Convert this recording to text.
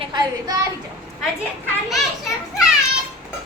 ખાવી હોય તો આવી જાઓ. હજી ખાલી.